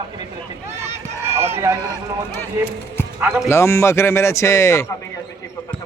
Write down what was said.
লম্বা করে মেরেছে।